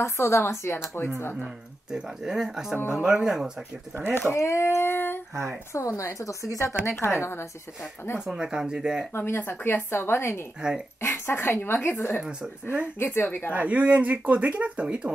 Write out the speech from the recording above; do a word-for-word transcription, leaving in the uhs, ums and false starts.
雑草魂やなこいつはと。うんうん、という感じでね、明日も頑張るみたいなことさっき言ってたねと。へえ。はい。そうなんや。ちょっと過ぎちゃったね、彼の話してたやっぱね。まあそんな感じで。まあ皆さん悔しさをバネに、はい。社会に負けず、うん、そうですね。月曜日から。はい、有言実行できなくてもいいと思